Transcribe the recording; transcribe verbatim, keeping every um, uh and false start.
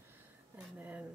And then